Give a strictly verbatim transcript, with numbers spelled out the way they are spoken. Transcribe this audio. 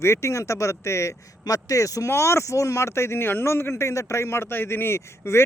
Waiting ಅಂತ ಬರುತ್ತೆ. ಮತ್ತು ಸುಮಾರು ಫೋನ್ ಮಾಡ್ತಾಯಿದ್ದೀನಿ, ಹನ್ನೊಂದು ಗಂಟೆಯಿಂದ ಟ್ರೈ ಮಾಡ್ತಾಯಿದ್ದೀನಿ. ವೇಟ್.